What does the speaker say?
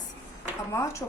Ama çok